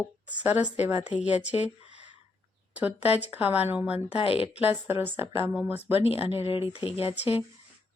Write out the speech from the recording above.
સરસ એવા થઈ ગયા છે. જોતાં જ ખાવાનું મન થાય એટલા સરસ આપણા મોમોસ બની અને રેડી થઈ ગયા છે.